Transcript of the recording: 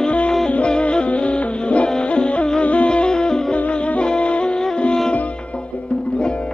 (no speech)